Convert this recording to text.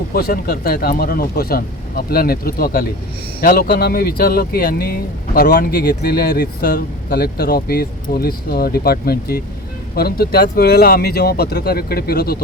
उपोषण करतायत, आमरण उपोषण आपल्या नेतृत्वाखाली. या लोकांना आम्ही विचारलं की यांनी परवानगी घेतलेली आहे रीतसर collector office, police डिपार्टमेंटची, परंतु त्याच वेळेला आम्ही जेव्हा पत्रकार इकडे फिरत होतो.